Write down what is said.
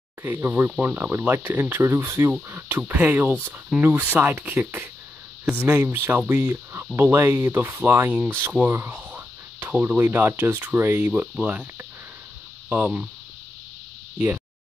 Okay, everyone, I would like to introduce you to Pale's new sidekick. His name shall be Blay the Flying Squirrel. Totally not just gray, but black. Yeah.